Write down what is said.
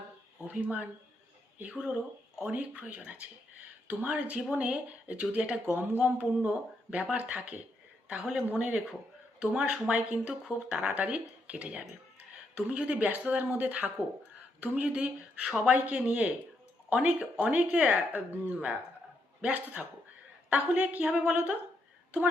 অভিমান এগুলোরও অনেক প্রয়োজন আছে। তোমার জীবনে যদি একটা গমগমপূর্ণ ব্যাপার থাকে, তাহলে মনে রেখো তোমার সময় কিন্তু খুব তাড়াতাড়ি কেটে যাবে। তুমি যদি ব্যস্ততার মধ্যে থাকো, তুমি যদি সবাইকে নিয়ে অনেক অনেক ব্যস্ত থাকো, তাহলে কী হবে বলো তো? তোমার